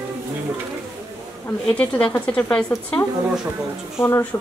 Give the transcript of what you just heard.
আমি এটা একটু দেখাচ্ছি, এটার প্রাইস হচ্ছে 1550। 1500।